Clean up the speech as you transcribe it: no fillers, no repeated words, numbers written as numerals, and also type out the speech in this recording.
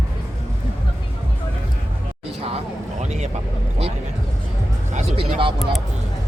มีช้า อ๋อ นี่เฮียปรับขวาใช่ไหมขาสุด ปิด ใช่ไหม rebound หมดแล้ว